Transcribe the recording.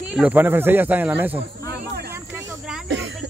Los panes franceses ya están en la mesa. Serían platos grandes o pequeños.